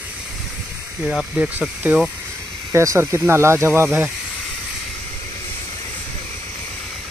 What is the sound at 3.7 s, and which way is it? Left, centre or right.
Speech, right.